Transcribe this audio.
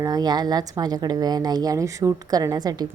यालाच माझ्याकडे वेळ नाही आणि शूट करण्यासाठी.